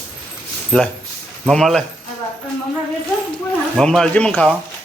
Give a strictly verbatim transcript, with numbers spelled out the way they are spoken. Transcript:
લે મમરા, લે મમરા આલજે મને ખાવા.